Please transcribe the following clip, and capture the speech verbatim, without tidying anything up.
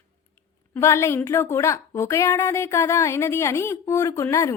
వాళ్ళ ఇంట్లో కూడా ఒక ఏడాదే కాదా అయినది అని ఊరుకున్నారు.